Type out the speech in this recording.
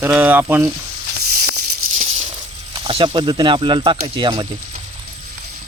तर आपण अशा पद्धतीने आपल्याला टाकायचे यामध्ये.